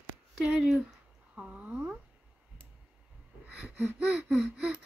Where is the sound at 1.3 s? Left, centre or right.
Centre.